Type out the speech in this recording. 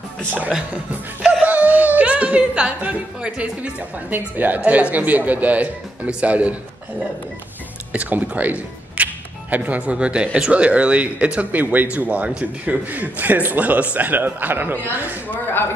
Guys, I'm 24. Today's gonna be so fun. Thanks, babe. Yeah, today's gonna be a good day. I'm excited. I love you. It's gonna be crazy. Happy 24th birthday. It's really early. It took me way too long to do this little setup. I don't know. To be honest, you were out